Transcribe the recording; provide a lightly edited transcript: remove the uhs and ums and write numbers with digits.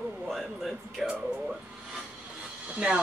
One, let's go. Now,